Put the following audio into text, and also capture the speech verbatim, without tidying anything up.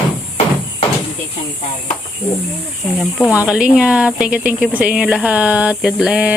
Hindi isang tali. Ayan po mga kalingap. Thank you, thank you po sa inyo lahat. God bless.